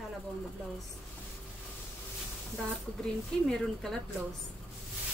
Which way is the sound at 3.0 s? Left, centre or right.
Centre.